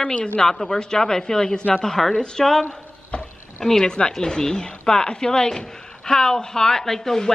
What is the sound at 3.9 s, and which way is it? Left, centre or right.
Speech, left.